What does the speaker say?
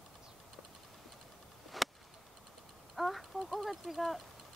あ、方向が違う。